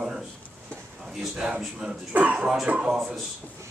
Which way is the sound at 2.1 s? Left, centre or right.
Right.